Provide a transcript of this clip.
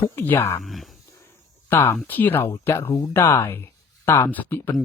ทุกอย่าง ตามที่เราจะรู้ได้ตามสติปัญ